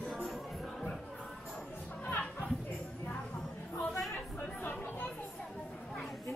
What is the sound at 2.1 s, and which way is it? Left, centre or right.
Music, left.